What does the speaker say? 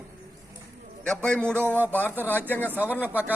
73వ భారత రాజ్యాంగ సవరణ ప్రకారం.